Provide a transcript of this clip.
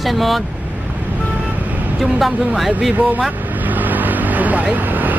Mall, trung tâm thương mại Vivo Mart, quận 7.